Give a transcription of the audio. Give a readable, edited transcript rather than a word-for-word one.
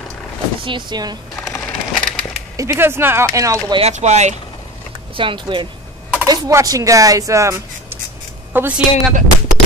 Hope to see you soon. It's because it's not in all the way. That's why it sounds weird. Thanks for watching, guys. Hope to see you in another.